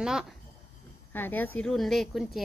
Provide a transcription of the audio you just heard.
เนาะ ค่ะ เดี๋ยวสิลุ้นเลขกุญแจ